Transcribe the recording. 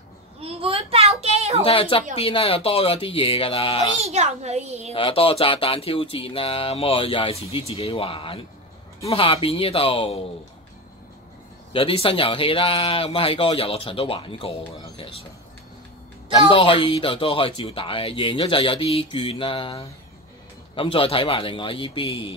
唔會爆機。咁睇下側邊咧，又多咗啲嘢㗎啦。可以撞佢嘢。係啊，多炸彈挑戰啦，咁我又係遲啲自己玩。咁下邊呢度有啲新遊戲啦，咁喺嗰個遊樂場都玩過㗎，其實上。咁都可以呢度都可以照打嘅，贏咗就有啲券啦。咁再睇埋另外呢邊。